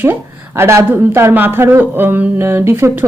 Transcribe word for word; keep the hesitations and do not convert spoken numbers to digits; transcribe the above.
আর রাধু তার মাথারও ডিফেক্ট।